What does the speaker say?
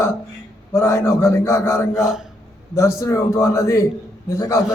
మరి ఆయన ఒక లింగాకారంగా దర్శనం ఇవ్వటం అన్నది నిజంగా.